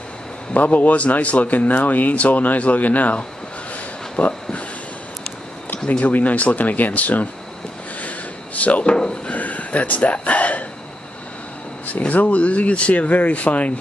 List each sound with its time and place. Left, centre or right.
0.5 s a man's voice: left
5.9 s a man's voice: left
8.5 s a man's voice: left
8.8 s speech: centre
9.3 s a sound: left
12.1 s a man's voice: left